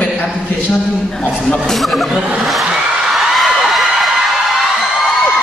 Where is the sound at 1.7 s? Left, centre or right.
Centre.